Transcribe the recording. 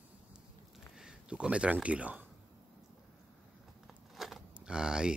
Tú come tranquilo. Ahí.